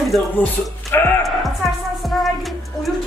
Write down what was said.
Bir daha bundan sonra. Atarsan sana her gün uyurken.